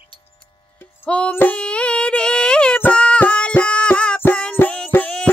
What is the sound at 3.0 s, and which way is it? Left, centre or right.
Music, left.